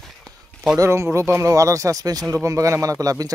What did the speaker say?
Powder రూపంలో, water suspension రూపంలో కానీ మనకు లభించ.